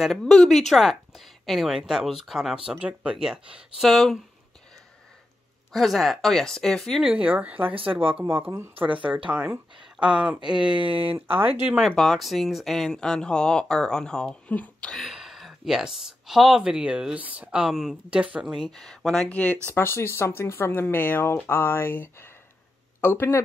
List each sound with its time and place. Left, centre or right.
0.0 s speech: centre
5.7 s speech: centre
7.0 s speech: centre
12.0 s speech: centre
15.0 s speech: centre
18.1 s speech: centre
18.8 s speech: centre
19.7 s speech: left